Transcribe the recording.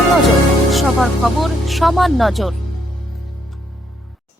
নজর, সবার খবর সমান নজর।